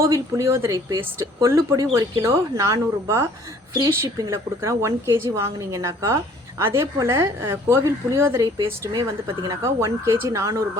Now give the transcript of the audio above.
கோவில் புளியோதரை paste கொள்ளுப்பொடி 1 kilo 400 ரூபா, free ஷிப்பிங்கில் கொடுக்குறேன் 1 kg வாங்கினீங்கன்னாக்கா. அதே போல் கோவில் புளியோதரை பேஸ்ட்டுமே வந்து பார்த்திங்கனாக்கா 1 kg 400 ரூபா.